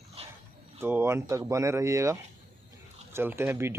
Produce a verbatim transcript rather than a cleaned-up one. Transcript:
तो अंत तक बने रहिएगा, चलते हैं वीडियो।